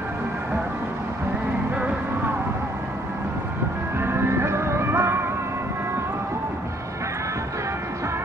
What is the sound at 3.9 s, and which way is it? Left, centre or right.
Music, right.